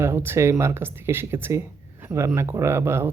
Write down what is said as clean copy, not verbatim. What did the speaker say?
হচ্ছে মার কাছ থেকে শিখেছি রান্না করা বা।